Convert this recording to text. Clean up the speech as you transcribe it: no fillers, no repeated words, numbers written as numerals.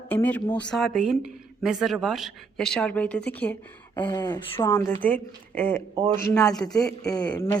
Emir Musa Bey'in mezarı var. Yaşar Bey dedi ki şu an dedi orijinal dedi.